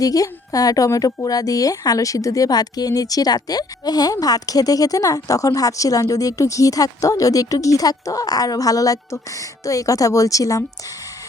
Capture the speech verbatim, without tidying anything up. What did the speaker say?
দিকে টমেটো পোড়া দিয়ে আলু সিদ্ধ দিয়ে ভাত খেয়ে নিচ্ছি রাতে। হ্যাঁ, ভাত খেতে খেতে না তখন ভাবছিলাম যদি একটু ঘি থাকতো, যদি একটু ঘি থাকতো আরও ভালো লাগতো, তো এই কথা বলছিলাম।